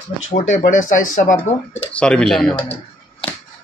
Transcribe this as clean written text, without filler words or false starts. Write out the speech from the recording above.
छोटे बड़े साइज सब आपको सारे मिलेंगे।